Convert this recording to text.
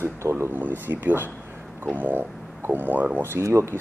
Todos los municipios como Hermosillo, aquí.